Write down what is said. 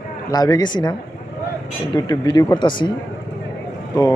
লাইভে গেছি না, কিন্তু একটু ভিডিও করতেছি। তো।